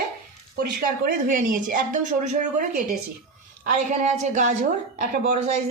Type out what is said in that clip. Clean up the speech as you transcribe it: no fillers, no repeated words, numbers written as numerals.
পরিষ্কার করে ধুয়ে নিয়েছি, একদম সরু সরু করে কেটেছি। আর এখানে আছে গাজর, একটা বড় সাইজ।